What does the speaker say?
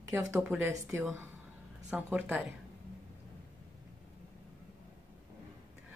Και αυτό πολύ αστείο, σαν χορτάρι.